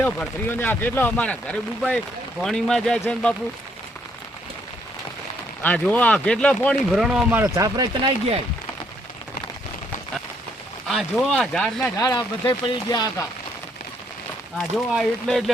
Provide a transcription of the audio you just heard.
ભરથરીઓને આ કેટલો અમારા ઘરે ડૂબાય પાણીમાં જાય છે ને બાપુ. આ જો, આ કેટલા પાણી ભરણો અમારા છાપરા તણાઈ ગયા. આ જો, આ ઝાડના ઝાડ આ બધે પડી ગયા આખા. આ જો, આ એટલે એટલે.